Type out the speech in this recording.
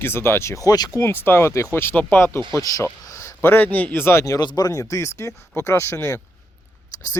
Задачі. Хоч кун ставити, хоч лопату, хоч що. Передні і задні розборні диски покрашені.